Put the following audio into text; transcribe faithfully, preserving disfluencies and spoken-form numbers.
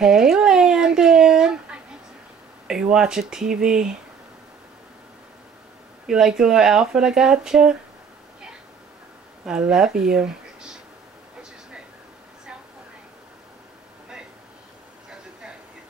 Hey, Landon. Are you watching T V? You like your little outfit I got you? Yeah. I love you. What's his name? Sal Lemay. Lemay. Sounds Italian.